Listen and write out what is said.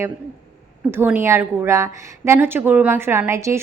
ধনিয়ার গুঁড়া, দেন হচ্ছে গরুর মাংস রান্নায় যেই